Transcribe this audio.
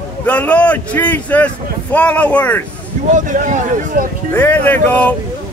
The Lord Jesus followers. You are the Jesus. There they go.